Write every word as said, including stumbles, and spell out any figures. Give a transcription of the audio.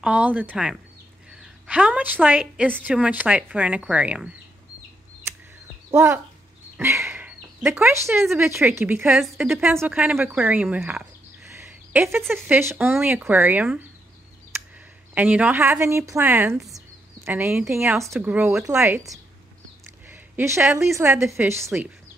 All the time. How much light is too much light for an aquarium? Well, the question is a bit tricky because it depends what kind of aquarium you have. If it's a fish-only aquarium and you don't have any plants and anything else to grow with light, you should at least let the fish sleep.